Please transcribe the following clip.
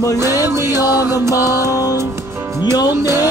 Your name.